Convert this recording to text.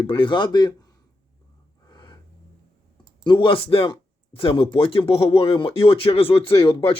Бригади. Ну, власне, це ми потім поговоримо. І от через оцей, от бачите,